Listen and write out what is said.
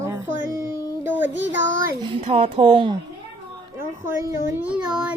คนดูที่โดน ทอทง คนดูนี่โดน